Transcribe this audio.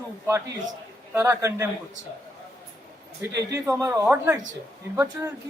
Parties তারা condemn করছে। এটাই তো আমার অড লাগছে। নির্বাচনের কি?